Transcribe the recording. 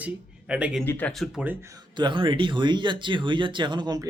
একটা গেঞ্জি ট্র্যাকস্যুট পরে। তো এখন রেডি হয়েই যাচ্ছে, হয়েই যাচ্ছে, এখনও কমপ্লিট।